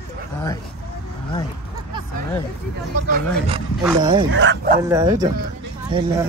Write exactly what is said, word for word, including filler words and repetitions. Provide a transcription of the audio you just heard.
Hi. Hi. Hi. Hi. Hello. Hello, dog. Hello.